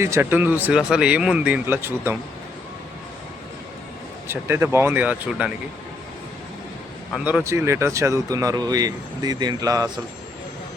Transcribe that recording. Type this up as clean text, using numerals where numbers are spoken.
ఈ చెట్టును చూసి అసలు ఏముంది దీంట్లో చూద్దాం. చెట్టు అయితే బాగుంది కదా చూడడానికి. అందరూ వచ్చి లెటర్స్ చదువుతున్నారు. ఇది దీంట్లో అసలు.